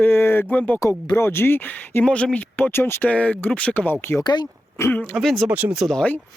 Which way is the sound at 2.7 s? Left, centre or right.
Left.